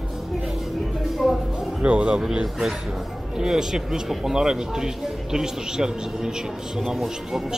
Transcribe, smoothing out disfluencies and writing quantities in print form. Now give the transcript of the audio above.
Клево, да, выглядит красиво. 3.7 плюс по панораме 360 без ограничений. То есть она может вокруг.